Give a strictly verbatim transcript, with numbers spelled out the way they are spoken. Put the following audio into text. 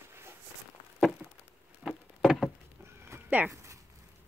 There.